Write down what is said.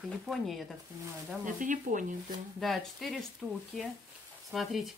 Это Япония, я так понимаю, да, мам? Это Япония, да. Да, 4 штуки. Смотрите,